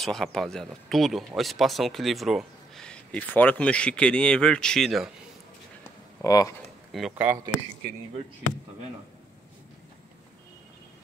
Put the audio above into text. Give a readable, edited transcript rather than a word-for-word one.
Rapaziada, tudo. Olha o espação que livrou. E fora que meu chiqueirinho é invertido, ó. Meu carro tem um chiqueirinho invertido, tá vendo?